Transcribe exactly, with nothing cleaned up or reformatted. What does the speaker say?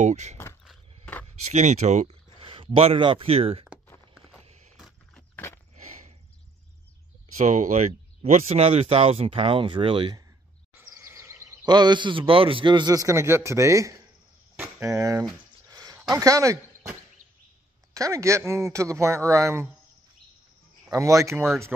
Skinny tote, butted up here. So like, what's another thousand pounds really? Well, this is about as good as it's gonna get today. And I'm kinda, kinda getting to the point where I'm, I'm liking where it's going.